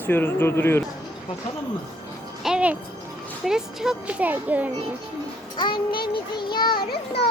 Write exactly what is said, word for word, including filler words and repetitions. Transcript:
Basıyoruz, durduruyoruz. Bakalım mı? Evet. Burası çok güzel görünüyor. Annemizin yarın.